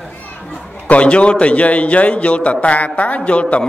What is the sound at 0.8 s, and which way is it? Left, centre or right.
A man's voice, left.